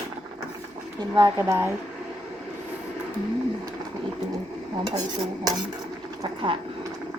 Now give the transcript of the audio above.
เห็นว่าก็ได้ ผักอีตู่ หอมผักอีตู่ หอมผักขะ